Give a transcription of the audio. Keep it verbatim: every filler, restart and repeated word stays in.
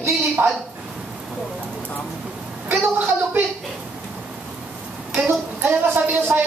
Lilipad. Ganun kakalupit. Ganun. Kaya nga sabi ng science,